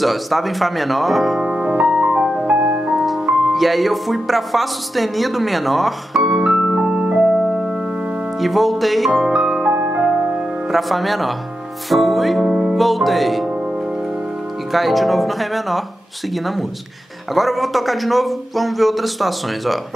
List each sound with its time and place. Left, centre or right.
0.0 s speech: centre
1.4 s piano: centre
2.5 s music: right
3.4 s speech: centre
6.7 s music: centre
7.0 s music: right
8.4 s speech: centre
9.2 s music: centre
9.8 s music: right
10.7 s speech: centre
12.4 s music: centre
12.7 s speech: centre
14.7 s speech: centre
17.3 s speech: centre